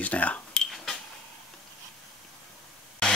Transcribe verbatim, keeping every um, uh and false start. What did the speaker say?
Now.